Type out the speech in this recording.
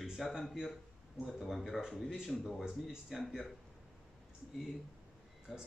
60 ампер. У этого ампераж увеличен до 80 ампер. И каска.